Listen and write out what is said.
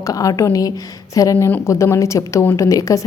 ఒక ఆటోని శరణ్యను గుద్దమని చెప్తూ ఉంటుంది. ఇక.